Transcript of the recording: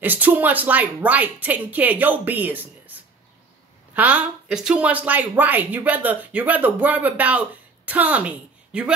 It's too much like right taking care of your business. Huh? It's too much like right. You rather worry about Tommy. You